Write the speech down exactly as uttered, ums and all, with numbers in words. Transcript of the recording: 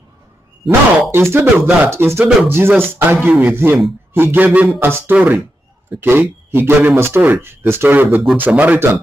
Now, instead of that, instead of Jesus arguing with him, he gave him a story. Okay, he gave him a story, the story of the Good Samaritan.